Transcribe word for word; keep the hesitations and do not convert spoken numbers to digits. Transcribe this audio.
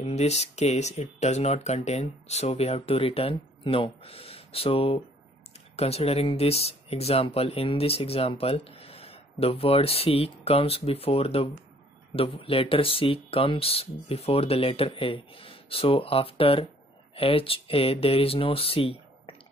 In this case it does not contain, so we have to return no. So considering this example, in this example the word C comes before the the letter C comes before the letter A. So after H A there is no C.